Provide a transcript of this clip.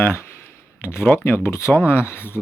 Odwrotnie, odwrócone.